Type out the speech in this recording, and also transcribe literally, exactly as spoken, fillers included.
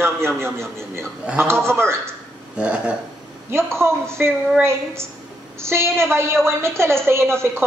Yum, yum, yum, yum, yum, yum. I come from a rent. You come for rent? So you never hear when me tell you say you know fi come.